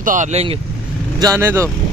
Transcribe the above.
उतार लेंगे, जाने दो।